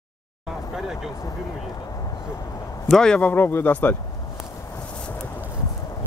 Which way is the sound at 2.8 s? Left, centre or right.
Centre.